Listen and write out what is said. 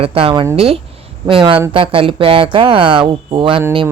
పెడతామండి. మేమంతా కలిపాక ఉప్పు అన్నీ.